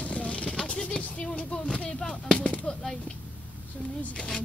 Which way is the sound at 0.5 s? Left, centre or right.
Left.